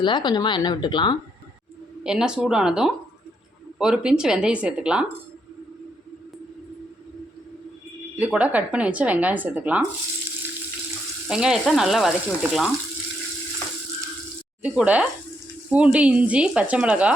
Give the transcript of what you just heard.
இதில் கொஞ்சமாக எண்ணெய் விட்டுக்கலாம். எண்ணெய் சூடானதும் ஒரு பிஞ்ச் வெந்தயம் சேர்த்துக்கலாம். இது கூட கட் பண்ணி வச்ச வெங்காயம் சேர்த்துக்கலாம். வெங்காயத்தை நல்லா வதக்கி விட்டுக்கலாம். இது கூட பூண்டு, இஞ்சி, பச்சை மிளகாய்.